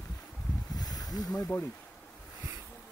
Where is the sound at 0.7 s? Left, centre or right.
Left.